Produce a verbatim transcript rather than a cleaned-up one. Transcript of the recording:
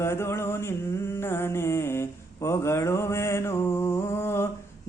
ನಿನ್ನನೆ ಹೊಗಳುವೆನು.